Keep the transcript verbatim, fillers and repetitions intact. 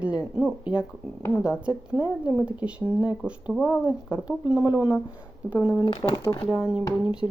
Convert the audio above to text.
Ну, як, ну да, це кнедлі, ми такі ще не куштували. Картопля намальована, напевно, вони картопляні, бо німці.